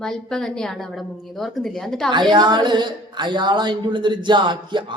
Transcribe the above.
മാൽപെ തന്നെയാണ് അവിടെ മുങ്ങിയത്, ഓർക്കുന്നില്ലേ? എന്നിട്ട് അയാൾ അതിന്റെ ഉള്ളിൽ ഒരു ജാക്കി.